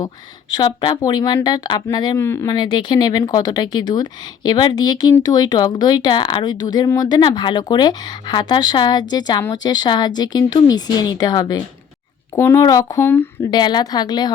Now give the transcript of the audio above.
সবটা পরিমাণটা আপনাদের মানে দেখে নেবেন কতটা কি দুধ। এবার দিয়ে কিন্তু ওই টক দইটা আর ওই দুধের মধ্যে না ভালো করে হাতার সাহায্যে, চামচের সাহায্যে কিন্তু মিশিয়ে নিতে হবে। কোনো রকম ডেলা থাকলে।